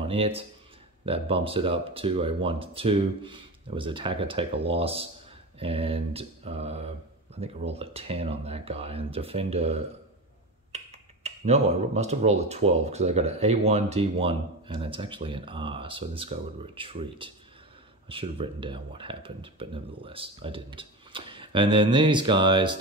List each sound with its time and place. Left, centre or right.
0.0 s speech: centre